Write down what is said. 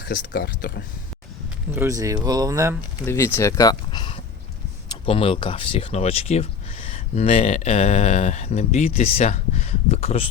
Захист картеру. Друзі, головне, дивіться, яка помилка всіх новачків. Не бійтеся використовувати.